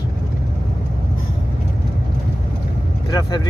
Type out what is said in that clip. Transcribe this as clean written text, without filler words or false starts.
Prefabrik.